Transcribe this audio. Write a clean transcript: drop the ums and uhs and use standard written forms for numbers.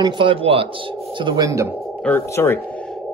25 watts to the Windom, or sorry,